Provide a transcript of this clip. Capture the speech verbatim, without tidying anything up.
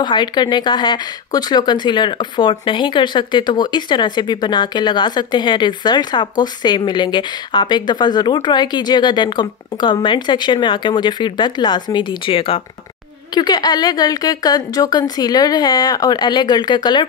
Hide करने का है। कुछ लोग कंसीलर अफोर्ड नहीं कर सकते तो वो इस तरह से भी बना के लगा सकते हैं, रिजल्ट्स आपको सेम मिलेंगे। आप एक दफ़ा ज़रूर ट्राई कीजिएगा, then comment section में आके मुझे फीडबैक लाजमी दीजिएगा। क्योंकि L A girl के जो कंसीलर है और L A girl के कलर।